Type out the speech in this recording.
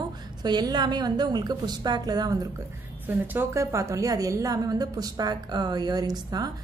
So எல்லாமே வந்து உங்களுக்கு புஷ்பேக்கில் தான் வந்திருக்கு. ஸோ இந்த சோக்கர் பார்த்தோம் இல்லையா, அது எல்லாமே வந்து புஷ்பேக் இயரிங்ஸ் தான்.